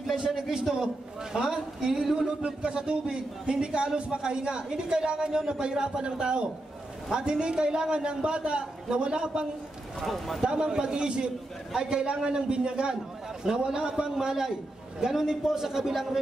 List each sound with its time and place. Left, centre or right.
0.4 s a man's voice: centre
9.9 s speech: centre
10.4 s a man's voice: right; by 16.2 s centre